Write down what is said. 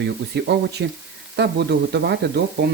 Усі овочі та буду готувати до повного.